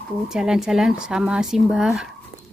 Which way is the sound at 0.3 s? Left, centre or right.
Centre.